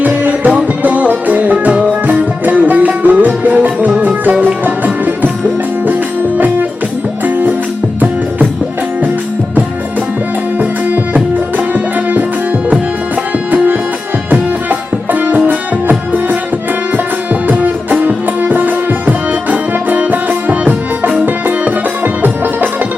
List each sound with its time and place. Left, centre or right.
0.0 s music: right
11.1 s music: right
14.3 s music: right
17.5 s music: right